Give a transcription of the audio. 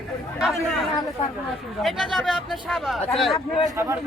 এটা যাবে আপনার সাভার।